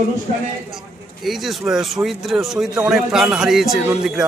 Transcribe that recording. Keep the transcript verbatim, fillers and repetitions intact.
এই যে শহীদ শহীদরা অনেক প্রাণ হারিয়েছে নন্দীগ্রাম।